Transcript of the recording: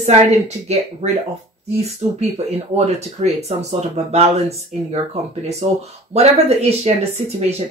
Deciding to get rid of these two people in order to create some sort of a balance in your company. So whatever the issue and the situation